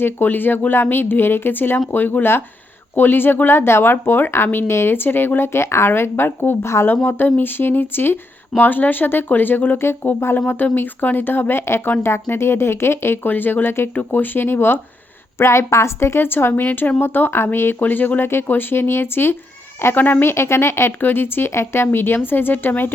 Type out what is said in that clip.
যে কলিজাগুলো আমি ধুয়ে রেখেছিলাম ওইগুলা কলিজাগুলা দেওয়ার পর আমি নেড়ে ছেড়ে এগুলাকে আরও একবার খুব ভালো মতো মিশিয়ে নিচ্ছি। মশলার সাথে কলিজাগুলোকে খুব ভালো মতো মিক্স করে নিতে হবে। এখন ঢাকনা দিয়ে ঢেকে এই কলিজাগুলোকে একটু কষিয়ে নিব। প্রায় 5 থেকে 6 মিনিটের মতো আমি এই কলিজাগুলোকে কষিয়ে নিয়েছি। এখন আমি এখানে অ্যাড করে দিচ্ছি একটা মিডিয়াম সাইজের টমেটো।